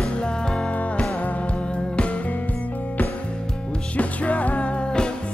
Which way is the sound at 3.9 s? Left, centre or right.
Left.